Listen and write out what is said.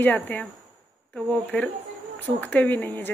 जाते हैं, तो वो फिर सूखते भी नहीं है।